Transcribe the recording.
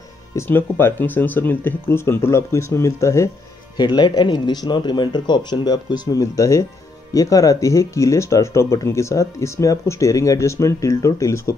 इसमें आपको parking sensor मिलते हैं, क्रूज कंट्रोल आपको इसमें मिलता है, headlight and ignition on reminder का ऑप्शन भी आपको इसमें मिलता है। ये कार आती है keyless start stop button के साथ। इसमें आपको steering adjustment, tilt और टेलीस्कोप।